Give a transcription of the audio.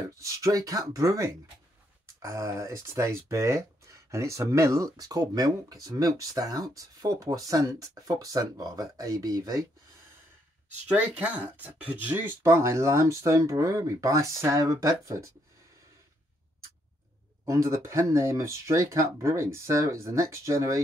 Stray Cat Brewing is today's beer, and it's a milk. It's called Milk. It's a milk stout, 4% rather, ABV. Stray Cat, produced by Lymestone Brewery by Sarah Bedford. Under the pen name of Stray Cat Brewing, Sarah is the next generation.